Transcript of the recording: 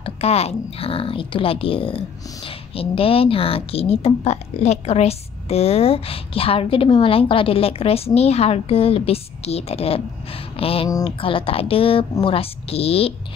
Tu kan. Ha, itulah dia. And then, ha, okay, ni tempat leg rest. Okay, harga dia memang lain. Kalau ada leg rest ni harga lebih sikit, tak ada. And kalau tak ada, murah sikit.